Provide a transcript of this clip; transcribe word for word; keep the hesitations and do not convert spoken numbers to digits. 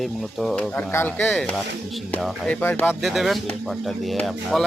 মূলত আর কালকে last finishing দেওয়া হয়। এই পাশ বাদ দিয়ে দেবেন। আর স্টিলের পাটটা দিয়ে আপনার।